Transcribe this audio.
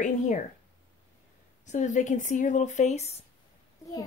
In here. So that they can see your little face. Yeah.